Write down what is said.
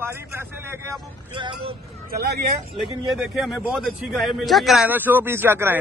हमारी पैसे लेके अब जो है वो चला गया, लेकिन ये देखे हमें बहुत अच्छी गाय मिल चेक कराए, show piece check कराए।